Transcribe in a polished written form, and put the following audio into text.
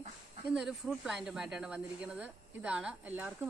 ഇന്നൊരു ഫ്രൂട്ട് പ്ലാന്റുമായിട്ടാണ് വന്നിരിക്കുന്നത്. ഇതാണ് എല്ലാവർക്കും.